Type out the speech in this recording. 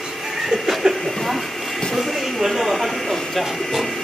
不是英文的，我看不懂。